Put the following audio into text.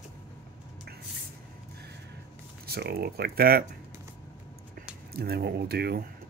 So it'll look like that. And then what we'll do